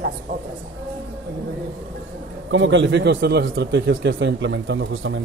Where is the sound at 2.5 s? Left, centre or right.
Right.